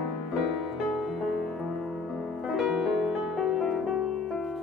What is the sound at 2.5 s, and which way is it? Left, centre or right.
Music, centre.